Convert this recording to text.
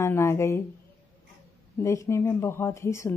आ गई। देखने में बहुत ही सुंदर।